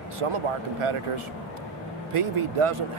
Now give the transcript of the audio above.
Some of our competitors, Peavey doesn't